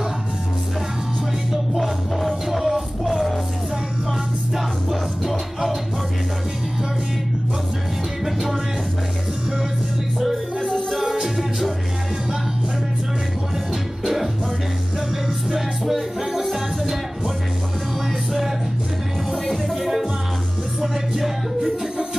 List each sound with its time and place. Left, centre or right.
1.8 s music: centre
8.3 s music: centre
10.1 s music: centre
11.0 s music: centre
11.2 s music: centre
14.0 s music: centre
16.2 s music: centre
19.3 s music: centre
19.7 s music: centre
21.1 s music: centre